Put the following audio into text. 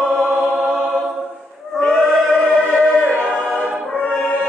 Pray and pray.